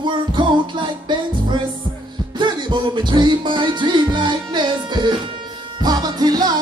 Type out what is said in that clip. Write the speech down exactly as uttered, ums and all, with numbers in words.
Work out like bench press. Tell you about me dream, my dream like Nesbitt. Poverty line.